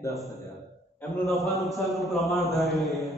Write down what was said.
10,000. એમનું નફા નુકસાનનું પ્રમાણ ધારી લઈએ.